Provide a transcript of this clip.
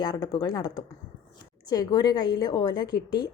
തയ്യാറെടുപ്പുകൾ നടത്തും. ചേകോര് കയ്യിൽ ഓല കിട്ടി.